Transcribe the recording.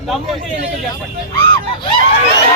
దమ్ముంటే ఎన్నికలు జరపండి.